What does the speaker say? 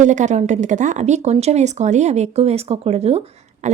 జీలకర్ర ఉంటుంది కదా, అవి కొంచెం వేసుకోవాలి, అవి ఎక్కువ వేసుకోకూడదు.